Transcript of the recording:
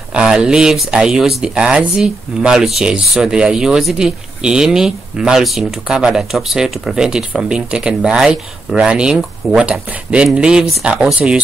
Leaves are used as mulches, so they are used in mulching to cover the topsoil to prevent it from being taken by running water. Then leaves are also used.